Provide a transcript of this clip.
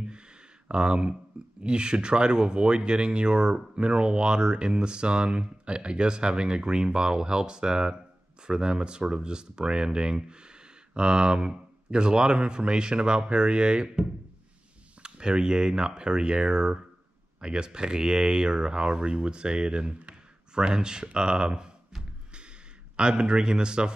You should try to avoid getting your mineral water in the sun. I guess having a green bottle helps that. For them, it's sort of just the branding. There's a lot of information about Perrier. Perrier, not Perrier. I guess Perrier, or however you would say it in French. I've been drinking this stuff